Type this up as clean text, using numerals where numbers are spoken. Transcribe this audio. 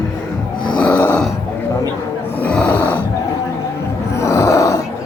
స్వామి.